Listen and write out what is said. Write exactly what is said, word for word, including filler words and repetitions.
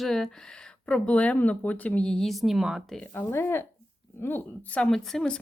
Проблемно потім її знімати. Але, ну, саме цими.